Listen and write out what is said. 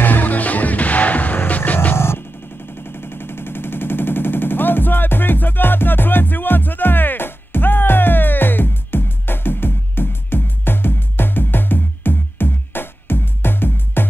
In Africa. Hold tight, Peter Gardner, 21 today. Hey!